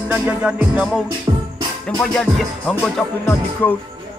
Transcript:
In a eye and in a mouth. Them violate and go chopping on the crowd.